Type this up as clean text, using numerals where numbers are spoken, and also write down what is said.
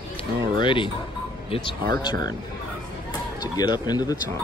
Alrighty, it's our turn to get up into the top.